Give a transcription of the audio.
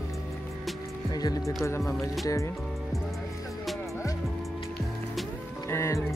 Majorly because I'm a vegetarian. And